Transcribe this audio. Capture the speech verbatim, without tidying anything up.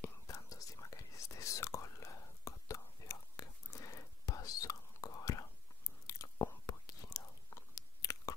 Intanto sì, magari stesso col cotton fioc passo ancora un pochino.